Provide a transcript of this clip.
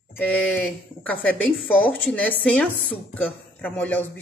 O café bem forte, né? Sem açúcar, pra molhar os